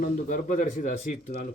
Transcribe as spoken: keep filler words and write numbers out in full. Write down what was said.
ಒಂದು ಗರ್ಭ ಧರಿಸಿದ ಹಸಿ ಇತ್ತು ನಾನು.